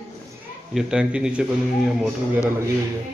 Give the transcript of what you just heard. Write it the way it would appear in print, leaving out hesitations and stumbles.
ये टैंकी नीचे बनी हुई है, मोटर वगैरह लगी हुई है।